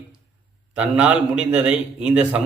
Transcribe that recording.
தன்னால் முடிந்ததை இந்த